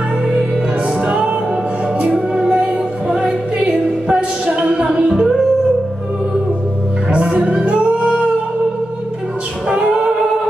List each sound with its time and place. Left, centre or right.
1.0 s music: right
2.0 s music: right
7.1 s music: right
9.7 s a capella: right